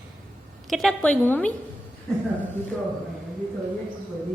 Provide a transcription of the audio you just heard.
કેટલાક પૈગું મમ્મી? હજી તો એક.